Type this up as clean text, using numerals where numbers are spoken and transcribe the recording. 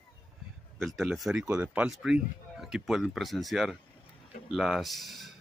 Del teleférico de Palm Springs. Aquí pueden presenciar las